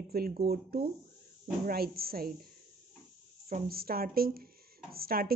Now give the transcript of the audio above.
It will go to right side. From starting.